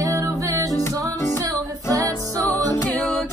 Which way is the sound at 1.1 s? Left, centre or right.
Left.